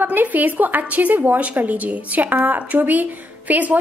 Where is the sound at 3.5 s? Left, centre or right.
Right.